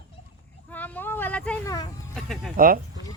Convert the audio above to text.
हा, मग वालाच आहे ना. हा.